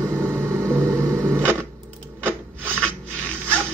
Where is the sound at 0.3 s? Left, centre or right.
Centre.